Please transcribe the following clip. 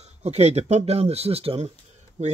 Okay, to pump down the system, we